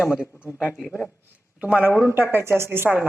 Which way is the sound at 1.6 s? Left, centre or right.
Right.